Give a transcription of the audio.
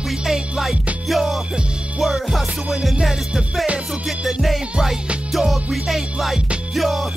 We ain't like y'all. Word hustle in the net is the fam, so get the name right. Dog, we ain't like y'all.